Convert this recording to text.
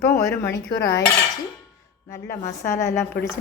இப்போ 1 மணிக்கூர் ஆயிடுச்சு. நல்லா மசாலா எல்லாம் பிடிச்சி.